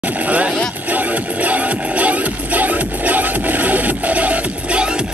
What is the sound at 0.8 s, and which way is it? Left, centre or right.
Music, right.